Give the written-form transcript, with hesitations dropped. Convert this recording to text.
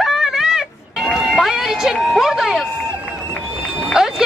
Adalet! Bayer için buradayız. Özge.